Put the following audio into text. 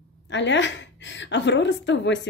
А-ля Аврора 108.